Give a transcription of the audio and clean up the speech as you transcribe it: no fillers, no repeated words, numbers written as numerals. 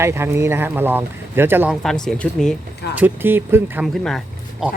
ทางนี้นะฮะมาลองเดี๋ยวจะลองฟังเสียงชุดนี้ ชุดที่เพิ่งทำขึ้นมาออก